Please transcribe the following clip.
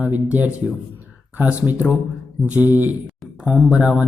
વિદ્યાર્થીઓ ખાસ મિત્રો, જે ફોર્મ ભરાવાની.